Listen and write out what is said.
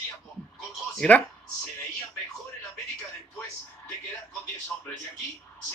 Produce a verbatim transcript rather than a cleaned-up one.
Mira. Se veía mejor el América después de quedar con diez hombres. Y aquí.